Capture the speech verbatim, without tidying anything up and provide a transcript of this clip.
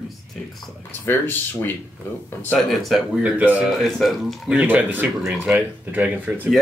Tastes like. It's very sweet. Oh, I'm sorry. It's that, it's that weird. Like the uh, it's that weird. You tried the super greens, right? The dragon fruit. Super